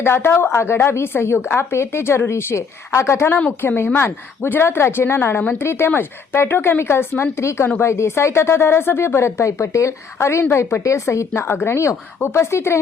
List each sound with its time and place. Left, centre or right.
0.0 s speech: left
3.6 s speech: left
10.8 s speech: left
11.4 s speech: left